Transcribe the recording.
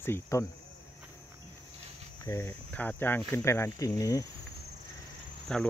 4 ต้น แต่ค่าจ้างขึ้นไปร้านกิ่งนี้ ถ้าร